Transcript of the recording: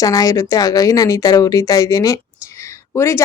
ಚೆನ್ನಾಗಿರುತ್ತೆ. ಹಾಗಾಗಿ ನಾನು ಈ ಥರ ಹುರಿತಾ ಇದ್ದೀನಿ. ಉರಿ.